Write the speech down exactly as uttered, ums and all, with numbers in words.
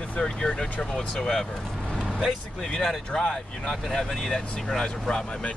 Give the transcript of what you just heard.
Third gear, no trouble whatsoever. Basically, if you know how to drive, you're not gonna have any of that synchronizer problem I mentioned.